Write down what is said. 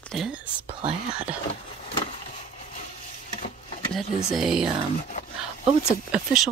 This plaid. That is a, oh, it's an official.